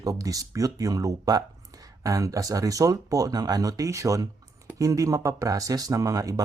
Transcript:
Of dispute yung lupa. And as a result po ng annotation, hindi mapaprocess ng mga ibang